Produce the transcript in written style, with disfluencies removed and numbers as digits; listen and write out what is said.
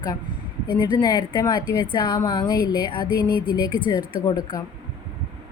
എന്നിട്ട് നേരത്തെ മാറ്റി വെച്ച ആ മാങ്ങയില്ലേ, അത് ഇനി ഇതിലേക്ക് ചേർത്ത് കൊടുക്കാം.